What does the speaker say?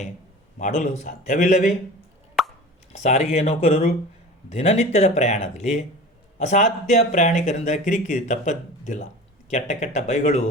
ಮಾಡಲು ಸಾಧ್ಯವಿಲ್ಲವೇ? ಸಾರಿಗೆ ನೌಕರರು ದಿನನಿತ್ಯದ ಪ್ರಯಾಣದಲ್ಲಿ ಅಸಾಧ್ಯ ಪ್ರಯಾಣಿಕರಿಂದ ಕಿರಿಕಿರಿ ತಪ್ಪದಿಲ್ಲ. ಕೆಟ್ಟ ಕೆಟ್ಟ ಬೈಗಳು.